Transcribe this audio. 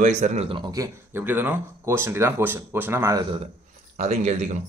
டிவைசர்னு எழுதணும். ஓகே, எப்படி எழுதணும்? கோஷன் தான் கோஷன், கோஷனாக மேலே இருக்கிறது, அதை இங்கே எழுதிக்கணும்.